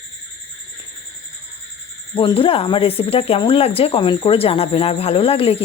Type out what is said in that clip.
বন্ধুরা, আমার রেসিপিটা কেমন লাগছে কমেন্ট করে জানাবেন, আর ভালো লাগলে।